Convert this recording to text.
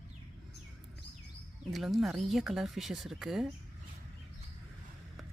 இதில் வந்து நிறைய கலர் ஃபிஷ்ஷஸ் இருக்குது.